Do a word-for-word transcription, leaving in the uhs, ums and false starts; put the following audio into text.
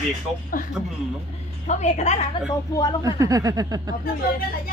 บรกตกตึ้มลง เขาเบรกกระทันหันมันตกพัวลงมาเอาคืออยู่